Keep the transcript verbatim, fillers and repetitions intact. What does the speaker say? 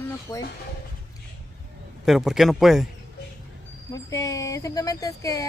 No puede. ¿Pero por qué no puede? Porque simplemente es que